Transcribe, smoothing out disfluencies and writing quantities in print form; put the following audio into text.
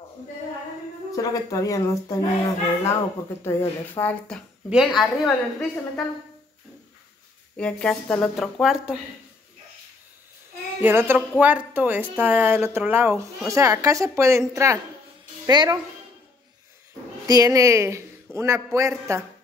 Solo que todavía no está bien arreglado porque todavía le falta. Bien, arriba en el freezer, métalo. Y acá está el otro cuarto. Y el otro cuarto está al otro lado. O sea, acá se puede entrar, pero tiene una puerta.